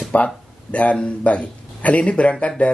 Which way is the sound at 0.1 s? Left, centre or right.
Left.